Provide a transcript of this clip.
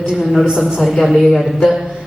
എന്നോട് സംസാരിക്കാറുണ്ട്. ഈ അടുത്ത്.